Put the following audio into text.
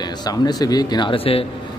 हैं। सामने से भी किनारे से।